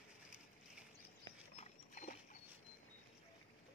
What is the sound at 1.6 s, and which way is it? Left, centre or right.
Dog, left.